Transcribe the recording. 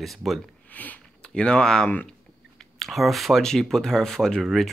This, but you know, her fudge, she put her fudge rich.